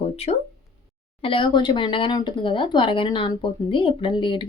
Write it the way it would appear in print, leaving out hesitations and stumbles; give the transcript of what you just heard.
అలాగే కొంచెం ఎండగానే ఉంటుంది కదా, త్వరగానే నానిపోతుంది. ఎప్పుడైనా లేట్గా.